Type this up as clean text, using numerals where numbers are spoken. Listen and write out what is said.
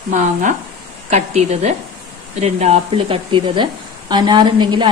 മാങ്ങ കട്ട് ചെയ്തത്, 2 apple cut ചെയ്തത്, അനാറുണ്ടെങ്കിൽ.